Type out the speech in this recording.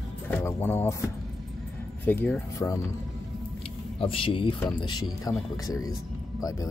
Kind of a one-off figure of She from the She comic book series by Billy.